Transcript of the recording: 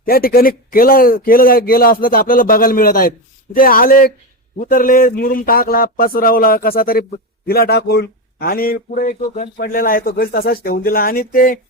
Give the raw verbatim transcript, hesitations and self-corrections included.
त्या ठिकाणी केला केलं गेलं असल्याचं आपल्याला बघायला मिळत आहे. जे आले, उतरले, मुरुम टाकला, पसरवला, कसा तरी दिला टाकून आणि पुढे एक तो गंज पडलेला आहे, तो गंज तसाच ठेवून दिला आणि ते.